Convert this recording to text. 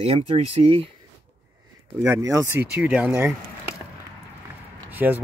The M3C. We got an LC2 down there. She has